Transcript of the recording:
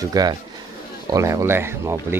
Juga oleh-oleh mau beli.